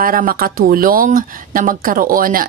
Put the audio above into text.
Para makatulong na magkaroon.